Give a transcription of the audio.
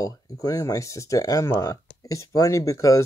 Including my sister Emma. It's funny because